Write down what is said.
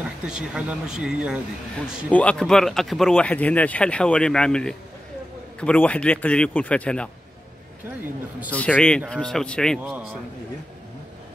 حتى شي حاله ماشي هي هذه، كلشي. وأكبر واحد هنا شحال حوالي مع من أكبر واحد اللي يقدر يكون فات هنا؟ كاين 90، 95.